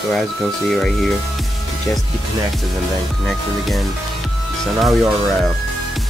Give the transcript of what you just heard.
So as you can see right here, it just deconnected and then connected again. So now we are.